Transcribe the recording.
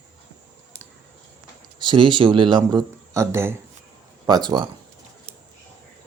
श्री शिवलीलामृत अध्याय पाचवा.